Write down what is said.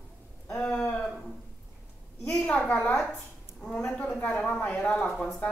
Ei la Galați, în momentul în care mama era la Constanța,